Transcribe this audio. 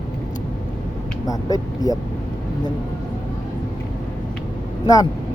หมากได้เปรียบยัง นั่น